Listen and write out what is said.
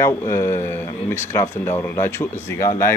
Mixcraft እንዳወረዳችሁ እዚህ ጋር ላይ።